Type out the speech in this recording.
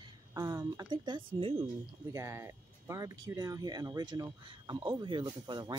I think that's new. We got barbecue down here and original. I'm over here looking for the ranch.